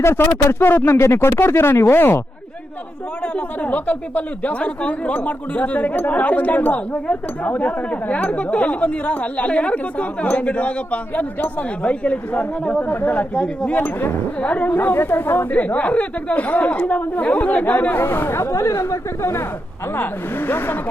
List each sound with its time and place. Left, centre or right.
0.0 s speech: left
0.3 s speech: left
3.3 s speech: left
12.9 s speech: left
13.7 s speech: left
14.8 s speech: left
18.0 s speech: left
20.0 s speech: left